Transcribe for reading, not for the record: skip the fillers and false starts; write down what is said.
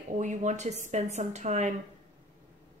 Or you want to spend some time